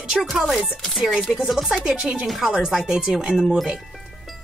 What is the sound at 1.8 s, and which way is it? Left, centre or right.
Speech, centre.